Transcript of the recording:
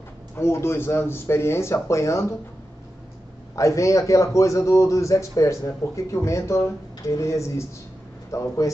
1 ou 2 anos de experiência apanhando. Aí vem aquela coisa dos experts, né? Por que que o mentor ele existe? Então eu conheci